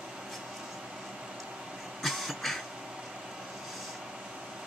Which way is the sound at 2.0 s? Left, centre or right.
Centre.